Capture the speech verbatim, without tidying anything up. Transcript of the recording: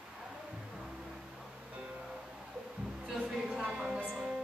Feel free to clap on this one.